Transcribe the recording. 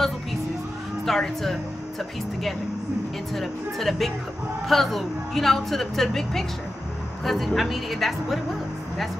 Puzzle pieces started to piece together into the big puzzle, you know, to the big picture. Because I mean, that's what it was. That's